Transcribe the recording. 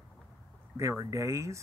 There are days.